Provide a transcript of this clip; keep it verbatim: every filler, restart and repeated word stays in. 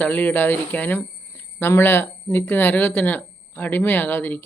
തള്ളിയിടാതിരിക്കാനും നമ്മൾ നിത്യനരകത്തിന് അടിമയാകാതിരിക്കാനും.